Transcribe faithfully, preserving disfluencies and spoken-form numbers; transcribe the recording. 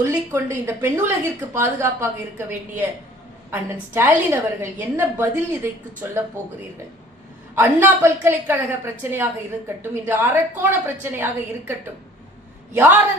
சொல்லிக்கொண்டு இந்த பெண்ணுலகிற்கு பாதுகாப்பாக இருக்க வேண்டிய அண்ணன் ஸ்டாலின் அவர்கள் என்ன பதில் இதைக்கு சொல்ல போகிறீர்கள்? அண்ணா பல்கலைக்கழக பிரச்சனையாக இருக்கட்டும், இந்த அரக்கோண பிரச்சனையாக இருக்கட்டும், யார்?